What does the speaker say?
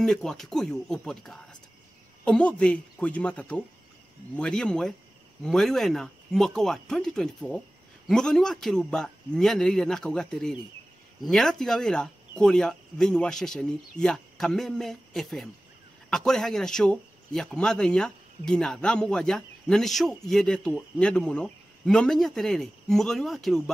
Nĩ kwa Kikuyu Podcast. Ũmũthĩ kwĩ Jumatatũ, mweri 1 mweri wena mwaka wa 2024, Muthoni wa Kĩrumba nĩanĩrĩire na akauga atĩrĩrĩ, nĩaratiga wĩra kũrĩa thĩinĩ wa ceceni ya Kameme FM. Akũrehagĩra show ya kuma thaa 4 nginya thaa 7, na nĩ show yendetwo nĩ andũ mũno. Na ũmenye atĩrĩrĩ, Muthoni wa Kĩrumba.